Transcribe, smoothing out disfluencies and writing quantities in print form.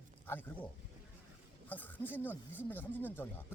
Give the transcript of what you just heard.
아니 그리고 한 30년, 20년, 30년 전이야.